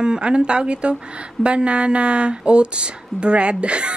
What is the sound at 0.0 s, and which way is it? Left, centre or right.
Speech, right.